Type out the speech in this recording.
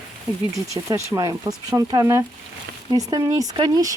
Jak widzicie, też mają posprzątane. Jestem niska, nie.